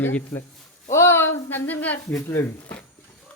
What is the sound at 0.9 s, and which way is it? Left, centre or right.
Speech, left.